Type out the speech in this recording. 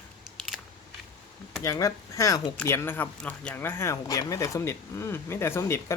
อย่างละ5-6 เหรียญนะครับเนาะอย่างละ5-6 เหรียญแม้แต่สมเด็จแม้แต่สมเด็จก็